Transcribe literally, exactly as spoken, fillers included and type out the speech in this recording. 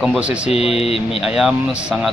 Komposisi mie ayam sangat.